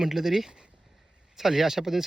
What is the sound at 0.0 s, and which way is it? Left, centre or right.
Speech, centre.